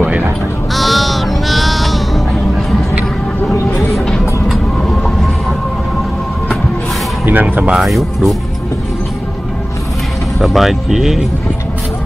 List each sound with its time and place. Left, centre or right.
0.7 s bleat: centre
3.5 s a sound: left
4.5 s train: centre
7.2 s speech: right
7.7 s speech: centre
10.4 s speech: centre